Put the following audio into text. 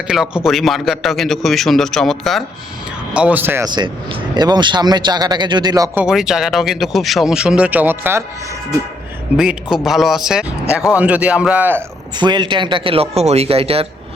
লক্ষ্য করি, মাডগার্ডটাও কিন্তু খুবই সুন্দর চমৎকার অবস্থায় আছে। এবং সামনের চাকাটাকে যদি লক্ষ্য করি, চাকাটাও কিন্তু খুব সুন্দর চমৎকার, বিট খুব ভালো আছে। এখন যদি আমরা ফুয়েল ট্যাঙ্কটাকে লক্ষ্য করি গাড়িটার,